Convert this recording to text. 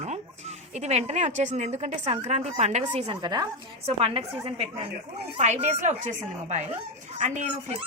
ఇది వెంటనే వచ్చేసింది, ఎందుకంటే సంక్రాంతి పండగ సీజన్ కదా. సో పండగ సీజన్ పెట్టినందుకు 5 డేస్లో వచ్చేసింది మొబైల్. అండ్ నేను